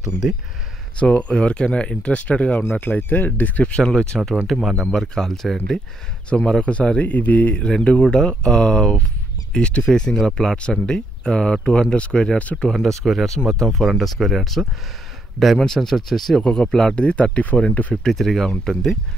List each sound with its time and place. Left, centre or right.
0.9 s speech: left
2.7 s speech: left
3.6 s speech: centre
4.6 s speech: centre
4.9 s speech: centre
6.3 s speech: centre
12.8 s speech: centre; by 17.6 s left
18.0 s speech: centre